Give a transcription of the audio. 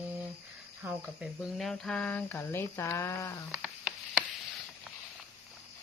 เฮาก็ไปเบิ่งแนวทางกันเลยจ้า